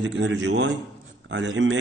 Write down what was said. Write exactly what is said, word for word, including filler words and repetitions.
Energy Y على M.